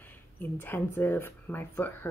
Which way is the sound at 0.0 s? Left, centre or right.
Centre.